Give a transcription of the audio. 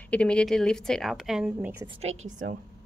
It immediately lifts it up and makes it streaky. So.